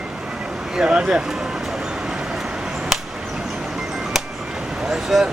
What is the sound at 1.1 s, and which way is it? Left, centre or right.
Vehicle, centre.